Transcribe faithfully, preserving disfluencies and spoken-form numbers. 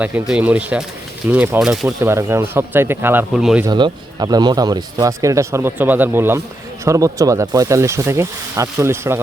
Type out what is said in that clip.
কিন্তু এই মরিচটা নিয়ে পাউডার করতে পারেন, কারণ সবচাইতে কালারফুল মরিচ হলো আপনার মোটা মরিচ। তো আজকের এটা সর্বোচ্চ বাজার বললাম, সর্বোচ্চ বাজার পঁয়তাল্লিশশো থেকে আটচল্লিশশো টাকা।